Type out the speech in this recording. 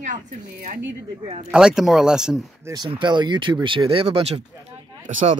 Out to me. I needed to grab it. I like the moral lesson. There's some fellow YouTubers here. They have a bunch of, I saw.